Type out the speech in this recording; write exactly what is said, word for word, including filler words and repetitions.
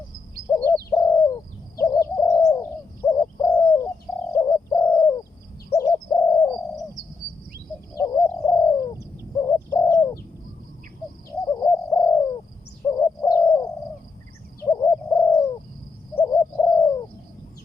(no speech)